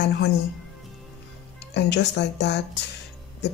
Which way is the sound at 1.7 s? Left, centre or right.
Left.